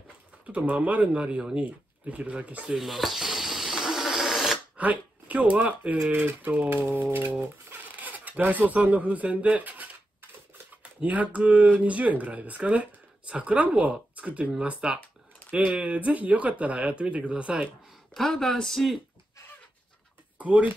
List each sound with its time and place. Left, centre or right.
0.5 s speech: right
2.8 s a sound: centre
4.7 s speech: right
6.8 s a sound: right
7.7 s speech: right
18.1 s speech: centre
20.3 s speech: right